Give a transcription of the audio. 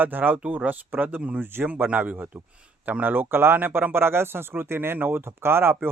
ધરાવતું રસપ્રદ મ્યુઝિયમ બનાવ્યું હતું. તેમણે લોકકલા અને પરંપરાગત સંસ્કૃતિને નવો ધબકાર આપ્યો.